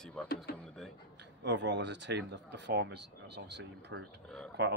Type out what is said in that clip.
See what happens come the day. Overall, as a team, the form has obviously improved quite a